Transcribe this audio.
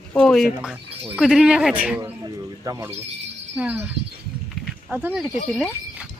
ಓ, ಕುದುರೆ ಮ್ಯಾಗ. ಯುದ್ಧ ಮಾಡೋದು. ಹಾಂ, ಅದು ನಡಿತೈತಿ ಇಲ್ಲಿ.